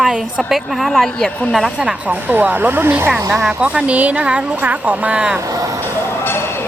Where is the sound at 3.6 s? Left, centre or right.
Centre.